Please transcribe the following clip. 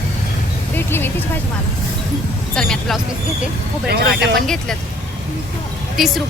भेटली मेथीची भाजी मला. चल, मी आता ब्लाऊज पीस घेते. खोबऱ्याच्या वाट्या पण घेतल्यात 30 रुपये.